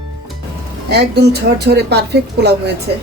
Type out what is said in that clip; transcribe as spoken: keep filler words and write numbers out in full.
একদম ঝরঝরে পারফেক্ট পোলাও হয়েছে।